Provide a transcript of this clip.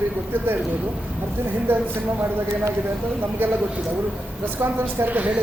ಗೊತ್ತಿಲ್ಲದೆ ಇರ್ಬೋದು. ಅರ್ಜುನ್ ಹಿಂದೆ ಒಂದು ಸಿನಿಮಾ ಮಾಡಿದಾಗ ಏನಾಗಿದೆ ಅಂತ ನಮಗೆಲ್ಲ ಗೊತ್ತಿಲ್ಲ. ಅವರು ಪ್ರೆಸ್ ಕಾನ್ಫರೆನ್ಸ್ ಕರೆದು ಹೇಳಿ.